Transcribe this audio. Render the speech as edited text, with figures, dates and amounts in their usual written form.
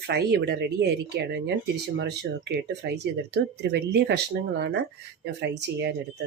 Fry ഇവിടെ ready ആയിരിക്കുകയാണ്. ഞാൻ തിരിച്ചും മറിച്ചും ഒക്കെ ഇട്ട് ഫ്രൈ ചെയ്തെടുത്തു. ഇത്തിരി വലിയ കഷ്ണങ്ങളാണ് ഞാൻ ഫ്രൈ ചെയ്യാനെടുത്തത്.